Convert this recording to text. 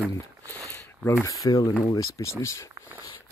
And road fill and all this business.